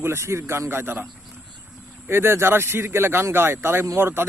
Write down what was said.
শিরক গান গায় তারা। এদের যারা শিরক গেলে গান গায় তারা তাদের।